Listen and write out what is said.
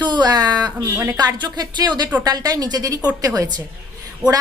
মানে কার্যক্ষেত্রে ওদের টোটালটাই নিজেদেরই করতে হয়েছে। ওরা।